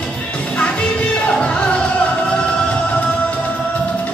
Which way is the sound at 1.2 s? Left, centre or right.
Centre.